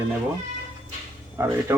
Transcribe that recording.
নেব। আর এটা।